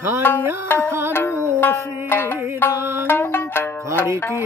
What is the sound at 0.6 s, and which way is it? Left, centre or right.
Music, left.